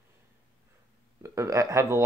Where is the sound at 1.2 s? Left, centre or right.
Right.